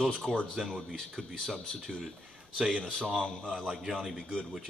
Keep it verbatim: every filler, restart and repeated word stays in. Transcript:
Those chords then would be could be substituted, say in a song uh, like Johnny B. Goode, which